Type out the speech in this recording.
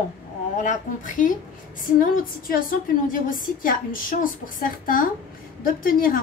On l'a compris. Sinon, l'autre situation peut nous dire aussi qu'il y a une chance pour certains d'obtenir un